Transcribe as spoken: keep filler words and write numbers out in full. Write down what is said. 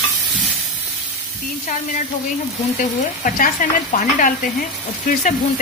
तीन चार मिनट हो गई हैं भूनते हुए। पचास एम एल पानी डालते हैं और फिर से भूनते।